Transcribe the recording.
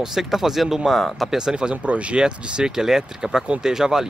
Você que está pensando em fazer um projeto de cerca elétrica para conter javali.